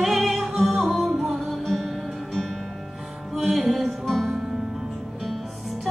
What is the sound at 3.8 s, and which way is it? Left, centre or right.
Music, centre.